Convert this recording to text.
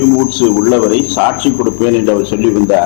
மூச்சு உள்ளவரை சாட்சி கொடுப்பேன் என்று அவர் சொல்லி வந்த.